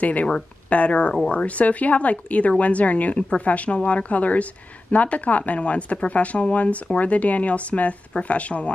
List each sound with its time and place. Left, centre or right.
0.0 s speech: left